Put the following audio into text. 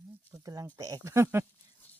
เพิ่นกำลังแตก